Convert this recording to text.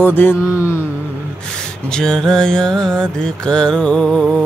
दिन जरा याद करो।